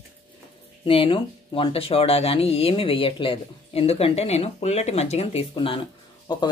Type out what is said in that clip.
నేను వంట సోడా కానీ ఏమీ వేయట్లేదు, ఎందుకంటే నేను పుల్లటి మజ్జిగను తీసుకున్నాను.